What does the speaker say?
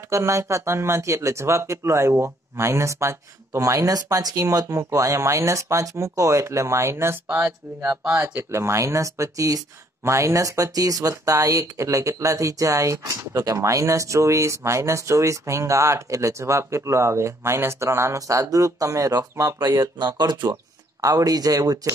કરી નાખ્યા ત્રણમાંથી, એટલે જવાબ કેટલો આવ્યો? -5. તો -5 કિંમત મૂકો, અહીંયા -5 મૂકો એટલે -5 ગુણ્યા 5 એટલે -25, -25 વત્તા 1 એટલે કેટલા થઈ જાય? તો કે -24, -24 ભાગ્યા 8 એટલે જવાબ કેટલો આવે? -3. આનું સાદુરૂપ તમે રફમાં પ્રયત્ન કરજો, આવડી જાય એવું જ છે.